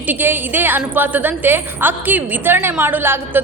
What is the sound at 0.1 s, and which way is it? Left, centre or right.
A woman's voice, right.